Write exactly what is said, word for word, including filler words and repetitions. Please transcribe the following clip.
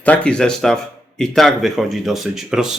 Taki zestaw i tak wychodzi dosyć rozsądnie.